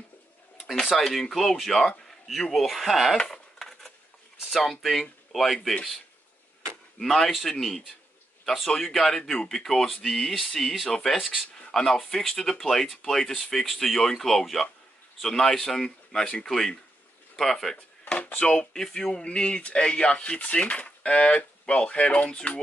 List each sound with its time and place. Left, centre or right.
0.8 s speech: centre
3.2 s a sound: centre
4.5 s speech: centre
7.0 s speech: centre
18.0 s drawer open or close: left
18.4 s speech: left
18.7 s speech: centre